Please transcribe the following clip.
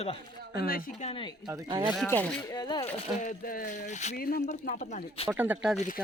നശിക്കാനായി. നശിക്കാനായി. Tree number 44. ഓട്ടം തട്ടാതിരിക്കാൻ.